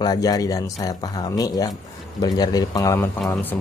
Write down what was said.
Pelajari dan saya pahami ya, belajar dari pengalaman-pengalaman.